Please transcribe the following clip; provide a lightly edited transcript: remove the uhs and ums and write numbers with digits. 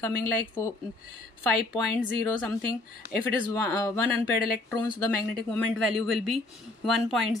Coming like 4, 5.0 something. If it is one unpaired electron, so the magnetic moment value will be 1.0.